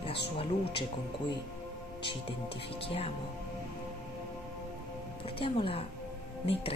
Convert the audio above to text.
La sua luce con cui ci identifichiamo, portiamola nei tre.